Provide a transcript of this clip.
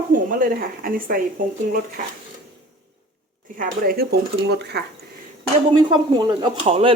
หูมาเลยนะคะ อันนี้ใส่ผงปรุงรสค่ะ ที่ขาดบ่ได้คือผงปรุงรสค่ะ เดี๋ยวบ่มีความหูเลยเอาเผาเลย